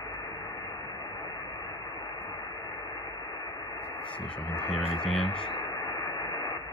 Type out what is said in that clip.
See if I can hear anything else.